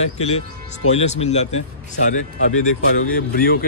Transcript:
के लिए स्पॉयलर्स मिल जाते हैं सारे। आप ये देख पा रहे होगे ये ब्रियो के।